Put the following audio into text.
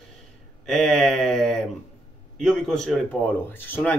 Io vi consiglio le Polo, ci sono anche.